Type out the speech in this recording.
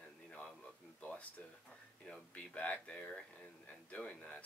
And, you know, I've been blessed to, you know, be back there and doing that.